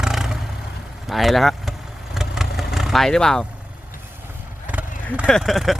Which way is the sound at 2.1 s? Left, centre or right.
Centre.